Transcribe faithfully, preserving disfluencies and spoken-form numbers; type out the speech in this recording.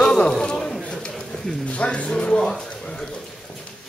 そうそう。最初は。